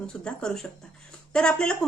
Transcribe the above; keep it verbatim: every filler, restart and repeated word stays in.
सुद्धा करू शकता. तर आपल्याला.